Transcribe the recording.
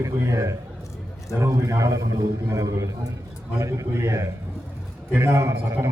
மதிப்பிற்குரிய தருமபுரி நாடாளுமன்ற உறுப்பினர் அவர்களுக்கும், மதிப்பிற்குரிய தென்னாகரம் சட்டமன்ற.